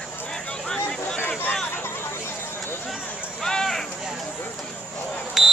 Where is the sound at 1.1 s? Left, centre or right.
Left.